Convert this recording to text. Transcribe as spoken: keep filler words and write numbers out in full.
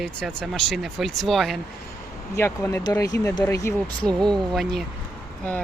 Це машини Volkswagen. Як вони дорогі, недорогі в обслуговуванні. Е,